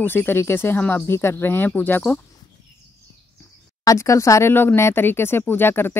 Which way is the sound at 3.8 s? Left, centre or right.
Left.